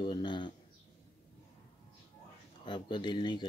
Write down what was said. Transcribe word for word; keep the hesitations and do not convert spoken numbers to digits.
वरना आपका दिल नहीं।